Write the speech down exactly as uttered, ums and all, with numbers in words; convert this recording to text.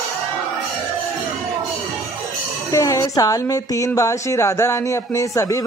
हैं साल में तीन बार श्री राधा रानी अपने सभी।